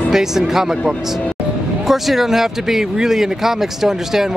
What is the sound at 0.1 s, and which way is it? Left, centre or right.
Speech, centre.